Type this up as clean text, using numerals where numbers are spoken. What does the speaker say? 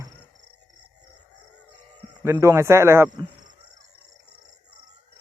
เล่นดวงให้แซะเลยครับ